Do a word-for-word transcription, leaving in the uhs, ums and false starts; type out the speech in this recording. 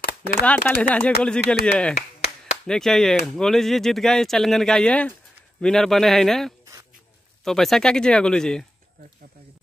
जोरदार ताली हो जाए गोलू जी के लिए। देखिए ये गोलू जी जीत गए इस चैलेंज का, ये विनर बने हैं इन्हें। तो पैसा क्या कीजिएगा गोलू जी?